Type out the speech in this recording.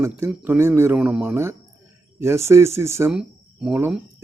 துணை நிறுவனமான எஸ்ஐசி செம் மூலம்.